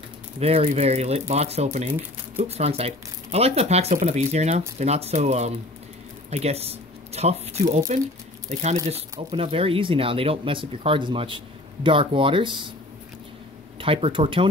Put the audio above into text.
Very, very lit box opening. Oops, wrong side. I like the packs open up easier now. They're not so, I guess, tough to open. They kind of just open up very easy now, and they don't mess up your cards as much. Dark Waters. Typer Tortoni.